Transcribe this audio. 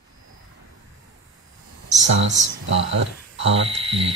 सांस बाहर, हाथ नीचे।